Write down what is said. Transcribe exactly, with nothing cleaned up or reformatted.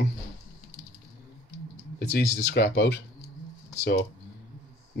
It's easy to scrap out, so.